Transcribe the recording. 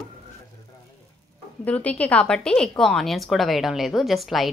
ధృతికి కాబట్టి ఎక్కువ ఆనియన్స్ కూడా వేయడం లేదు, జస్ట్ లైట్.